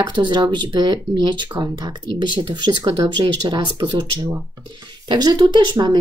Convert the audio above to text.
Jak to zrobić, by mieć kontakt i by się to wszystko dobrze jeszcze raz potoczyło. Także tu też mamy